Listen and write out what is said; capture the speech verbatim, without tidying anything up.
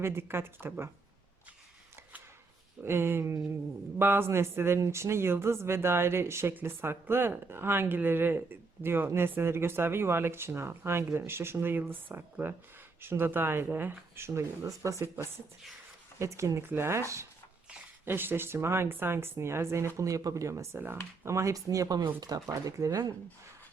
Ve dikkat kitabı. Ee, bazı nesnelerin içine yıldız ve daire şekli saklı. Hangileri diyor, nesneleri göster ve yuvarlak içine al. Hangileri? İşte şunda yıldız saklı. Şunda daire, şunda yıldız. Basit basit etkinlikler. Eşleştirme, hangisi hangisini yer. Zeynep bunu yapabiliyor mesela. Ama hepsini yapamıyor bu kitaplardakilerin.